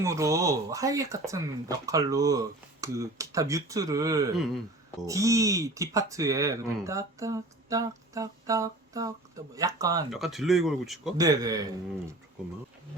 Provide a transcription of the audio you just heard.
으로 하이햇 같은 역할로 그 기타 mute를 D 파트에 그냥 딱딱딱딱딱딱 뭐 약간 약간 delay 걸고 칠까? 네네. 잠깐만.